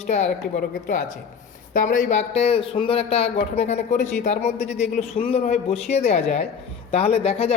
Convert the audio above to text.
আর একটি বর্গক্ষেত্র আছে। তা আমরা এই বাঘটা সুন্দর একটা গঠন এখানে করেছি, তার মধ্যে যদি এগুলো সুন্দরভাবে বসিয়ে দেওয়া যায় তাহলে দেখা যাবে।